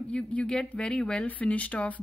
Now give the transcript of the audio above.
You get very well finished off.